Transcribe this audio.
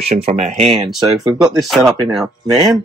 From our hand. So if we've got this set up in our van,